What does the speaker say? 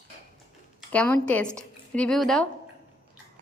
কেমন test? Review দাও।